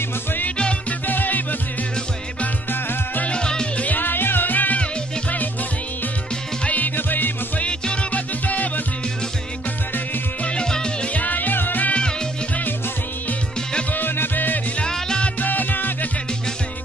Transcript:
Makwai don fitai basir bai banda. Ai gabai makwai curbatu te basir bai kwasare. Dago na beri lalata na ga kani kanai.